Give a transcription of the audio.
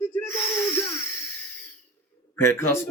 Pelkas.